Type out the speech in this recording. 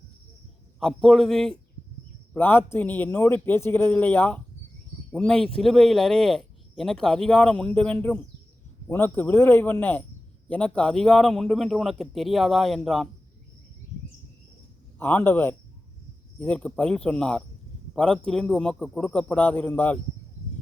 அப்பொழுது பிலாத்து, நீ என்னோடு பேசுகிறதில்லையா? உன்னை சிலுவையில் அறைய எனக்கு அதிகாரம் உண்டுமென்றும் உனக்கு விடுதலை பண்ண எனக்கு அதிகாரம் உண்டுமென்று உனக்கு தெரியாதா என்றான். ஆண்டவர் இதற்கு பதில் சொன்னார், பரத்திலிருந்து உமக்கு கொடுக்கப்படாதிருந்தால்.